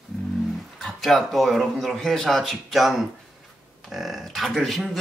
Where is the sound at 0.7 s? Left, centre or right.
Centre.